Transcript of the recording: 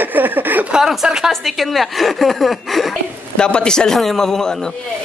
Parang sarcastic yun na. Dapat isa lang yung mabuo, ano.